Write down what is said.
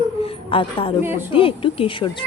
আর তার উপর দিয়ে একটু কেশর।